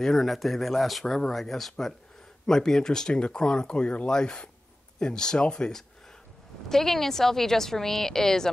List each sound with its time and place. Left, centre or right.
0.0 s a woman's voice: centre